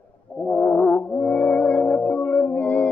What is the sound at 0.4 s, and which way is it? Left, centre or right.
Music, centre.